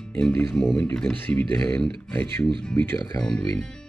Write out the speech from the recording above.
In this moment you can see with the hand I choose which account win.